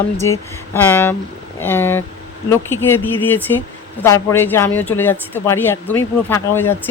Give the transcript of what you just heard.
যে লক্ষ্মীকে দিয়ে দিয়েছে। তো তারপরে যে আমিও চলে যাচ্ছি, তো বাড়ি একদমই পুরো ফাঁকা হয়ে যাচ্ছে।